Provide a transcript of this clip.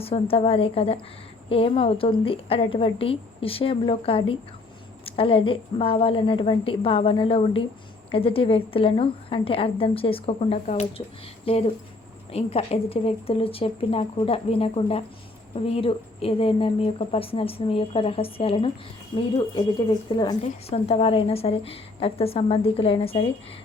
సొంత వారే కదా, ఏమవుతుంది అనేటువంటి విషయంలో కానీ, అలానే భావాలన్నటువంటి భావనలో ఉండి ఎదుటి వ్యక్తులను అంటే అర్థం చేసుకోకుండా కావచ్చు, లేదు ఇంకా ఎదుటి వ్యక్తులు చెప్పినా కూడా వినకుండా వీరు ఏదైనా మీ యొక్క పర్సనల్స్, మీ యొక్క రహస్యాలను మీరు ఎదుటి వ్యక్తులు అంటే సొంత వారైనా సరే, రక్త సంబంధికులైనా సరే.